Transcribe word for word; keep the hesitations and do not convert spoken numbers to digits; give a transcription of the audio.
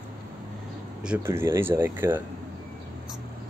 Je pulvérise avec euh,